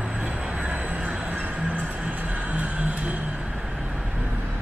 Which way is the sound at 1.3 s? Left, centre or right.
Right.